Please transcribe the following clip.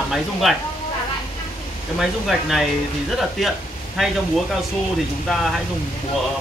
Máy rung gạch. Cái máy rung gạch này thì rất là tiện. Thay cho búa cao su thì chúng ta hãy dùng búa.